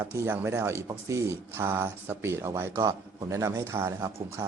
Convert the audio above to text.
ที่ยังไม่ได้เอาอีพ็อกซี่ทา speed เอาไว้ก็ผมแนะนำให้ทานะครับคุ้มค่า